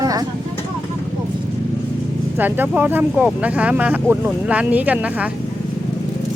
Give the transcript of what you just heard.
ศาลเจ้าพ่อถ้ำกบนะคะ มาอุดหนุนร้านนี้กันนะคะ